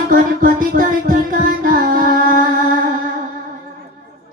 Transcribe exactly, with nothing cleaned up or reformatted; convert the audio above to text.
কোন পথে তোর ঠিকানা।